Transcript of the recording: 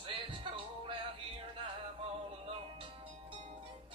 It's cold out here and I'm all alone.